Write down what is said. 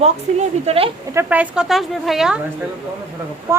বক্সিলের ভিতরে। এটার প্রাইস কত আসবে ভাইয়া? প্রাইস থাকবে 1500 টাকা।